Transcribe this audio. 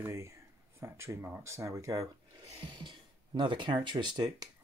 The factory marks, there we go. Another characteristic.